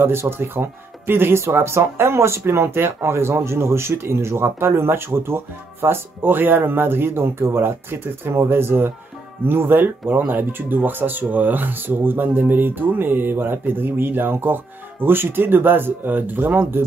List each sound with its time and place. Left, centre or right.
0.0 s speech: right